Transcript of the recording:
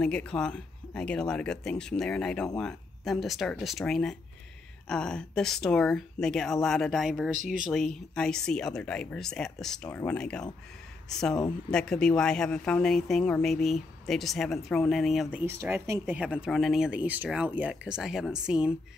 To get caught. I get a lot of good things from there, and I don't want them to start destroying it. This store, they get a lot of divers. Usually I see other divers at the store when I go. So that could be why I haven't found anything, or maybe they just haven't thrown any of the Easter. I think they haven't thrown any of the Easter out yet because I haven't seen.